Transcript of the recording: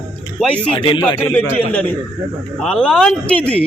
YCP పక్కన పెట్టేయండి అని. అలాంటిది.